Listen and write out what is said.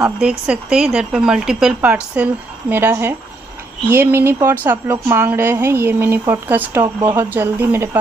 आप देख सकते हैं इधर पे मल्टीपल पार्सल मेरा है। ये मिनी पॉट्स आप लोग मांग रहे हैं, ये मिनी पॉट का स्टॉक बहुत जल्दी मेरे पास।